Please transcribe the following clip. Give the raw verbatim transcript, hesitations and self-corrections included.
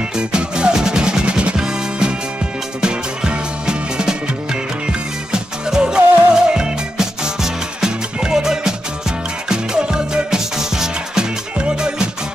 Drugo, hodaju, dolaze, hodaju.